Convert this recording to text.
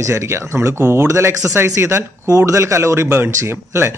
വിചാരിക്കുക. നമ്മൾ കൂടുതൽ എക്സസൈസ് ചെയ്താൽ കൂടുതൽ കലോറി ബേൺ ചെയ്യും അല്ലേ?